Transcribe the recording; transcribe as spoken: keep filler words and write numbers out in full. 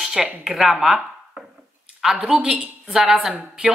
Grama, a drugi zarazem piąty.